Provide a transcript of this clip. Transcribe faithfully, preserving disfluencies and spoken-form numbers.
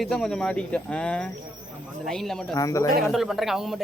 தான் கொஞ்சம் மாட்டிக்கிட்டேன். ஆ. ஆமா, அந்த லைன்ல மட்டும் அந்த line. Control பண்றாங்க அவங்க மட்டும்.